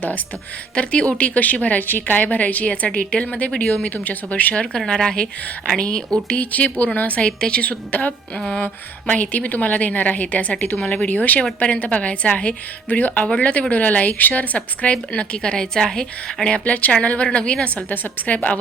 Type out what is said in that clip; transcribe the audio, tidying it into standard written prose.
असतं. तर ती ओटी कशी भरायची, काय भरायची याचा डिटेलमध्ये व्हिडिओ मी तुमच्यासोबत शेअर करणार आहे आणि ओटीची पूर्ण साहित्याची सुद्धा माहिती मी तुम्हाला देणार आहे. त्यासाठी तुम्हाला व्हिडिओ शेवटपर्यंत बघायचा आहे. व्हिडिओ आवडला तर व्हिडिओला like, share, subscribe नक्की करायचं आहे आणि आपल्या चॅनलवर नवीन असाल तर सबस्क्राईब.